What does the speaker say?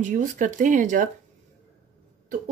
Use करते हैं जब, तो।